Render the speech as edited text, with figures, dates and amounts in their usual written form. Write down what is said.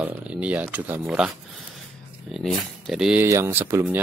Ini ya juga murah. Ini jadi yang sebelumnya.